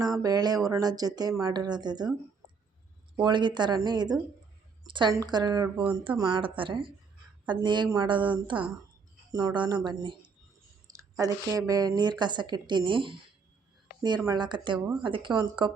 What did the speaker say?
ಬೇಳೆ ಹೂರಣದ ಜೊತೆ ಮಾಡಿರೋದಿದು. ಹೋಳ್ಗೆ ಥರನೇ ಇದು ಸಣ್ಣ ಕರಿಗಡುಬು ಅಂತ ಮಾಡ್ತಾರೆ. ಅದನ್ನ ಹೇಗೆ ಮಾಡೋದು ಅಂತ ನೋಡೋಣ ಬನ್ನಿ. ಅದಕ್ಕೆ ನೀರು ಕಾಸಕ್ಕಿಟ್ಟೀನಿ, ನೀರು ಮಳ್ಳಕತ್ತೇವು. ಅದಕ್ಕೆ ಒಂದು ಕಪ್.